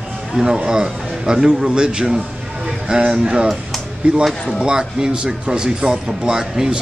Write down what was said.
You know, a new religion, and he liked the black music because he thought the black music.